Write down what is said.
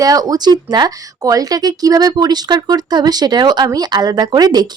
দেওয়া উচিত না। কলটাকে কিভাবে পরিষ্কার করতে হবে সেটাও আমি আলাদা করে দেখি।